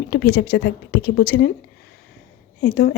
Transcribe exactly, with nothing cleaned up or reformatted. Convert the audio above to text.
একটু ভেজা ভেজা থাকবে, দেখে বুঝে নিন। এই তো।